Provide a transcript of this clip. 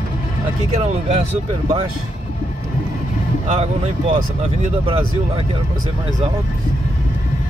Aqui que era um lugar super baixo, a água não empoça. Na Avenida Brasil, lá que era para ser mais alto,